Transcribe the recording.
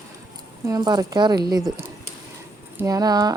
ഞാൻ പറിക്കാറില്ല ഇത്. ഞാൻ ആ